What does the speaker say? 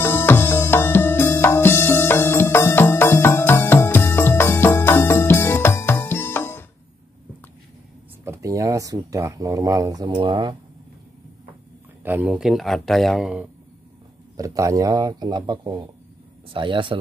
Sepertinya sudah normal semua. Dan mungkin ada yang bertanya kenapa kok saya selalu